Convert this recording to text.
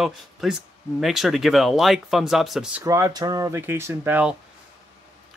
Please make sure to give it a like, thumbs up, subscribe, turn on the notification bell.